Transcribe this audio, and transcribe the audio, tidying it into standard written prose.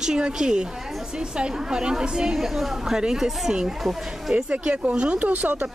Aqui. Assim sai 45. 45. Esse aqui é conjunto ou só o